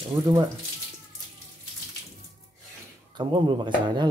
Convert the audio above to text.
Udah, Mak. Kamu kan belum pakai celana dalam.